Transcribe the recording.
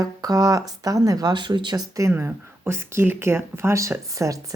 Яка стане вашою частиною, оскільки ваше серце.